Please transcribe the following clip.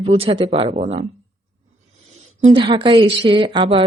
বোঝাতে পারবো না। ঢাকায় এসে আবার।